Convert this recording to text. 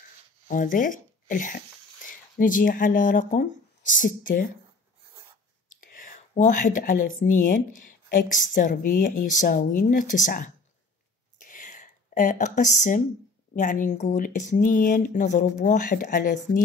هذا الحل. نجي على رقم 6، 1 على 2 x تربيع يساوي لنا 9. أقسم، يعني نقول 2 نضرب 1 على 2.